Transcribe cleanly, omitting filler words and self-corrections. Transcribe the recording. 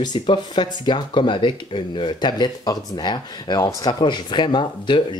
C'est pas fatigant comme avec une tablette ordinaire. On se rapproche vraiment de